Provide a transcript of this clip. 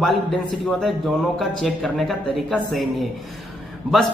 Bulk density होता है, दोनों का चेक करने का तरीका सेम ही है। बस।